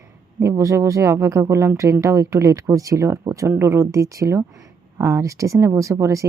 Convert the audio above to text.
দিয়ে বসে বসে অপেক্ষা করলাম, ট্রেনটাও একটু লেট করছিল আর প্রচণ্ড রোদ দিচ্ছিল। আর স্টেশনে বসে পড়ে সেই।